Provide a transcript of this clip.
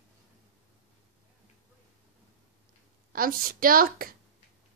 I'm stuck.